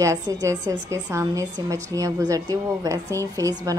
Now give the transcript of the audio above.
जैसे जैसे उसके सामने से मछलियाँ गुजरती वो वैसे ही फेस बना।